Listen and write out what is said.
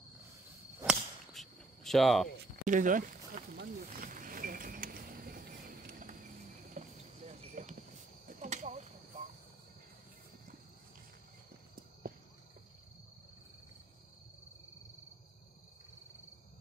샷. 되죠?